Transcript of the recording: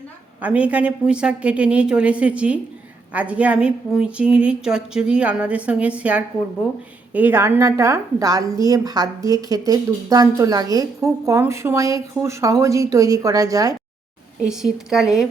আমি এখানে পুঁই শাক কেটে নিয়ে চলে এসেছি। আজকে আমি পুঁই চিংড়ির চচ্চড়ি আপনাদের সঙ্গে শেয়ার করব। এই রান্নাটা ডাল দিয়ে ভাত দিয়ে খেতে দুর্দান্ত লাগে। খুব কম সময়ে খুব সহজেই তৈরি করা যায়। এই শীতকালে।